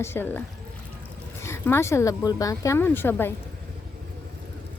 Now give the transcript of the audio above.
মাশাল্লাহ মাশাল্লাহ বলবা কেমন সবাই।